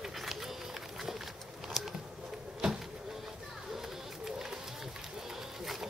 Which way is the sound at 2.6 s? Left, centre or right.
Centre.